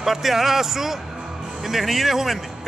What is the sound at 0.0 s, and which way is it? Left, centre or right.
A man's voice, centre.